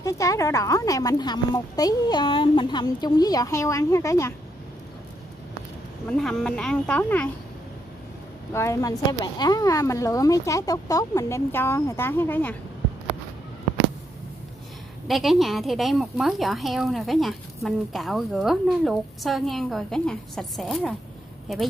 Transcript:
Cái trái đỏ đỏ này mình hầm một tí, mình hầm chung với giò heo ăn ha cả nhà. Mình hầm mình ăn tối nay. Rồi mình sẽ bẻ, mình lựa mấy trái tốt tốt mình đem cho người ta ha cả nhà. Đây cả nhà, thì đây một mớ giò heo nè cả nhà. Mình cạo rửa nó luộc sơ ngang rồi cả nhà, sạch sẽ rồi. Thì bây